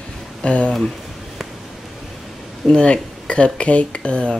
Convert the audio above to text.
The cupcake.